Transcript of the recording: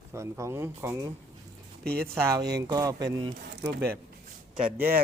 ส่วนของ PS Sound เองก็เป็นรูปแบบจัดแยก